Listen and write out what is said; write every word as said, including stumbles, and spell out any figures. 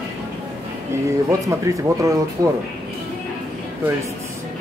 И вот смотрите, вот Royal Explorer. То есть.